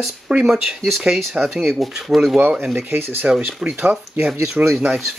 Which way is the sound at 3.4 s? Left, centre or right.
Right.